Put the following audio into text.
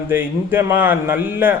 இந்த நல்ல.